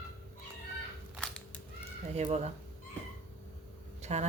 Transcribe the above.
हे बघा, छान.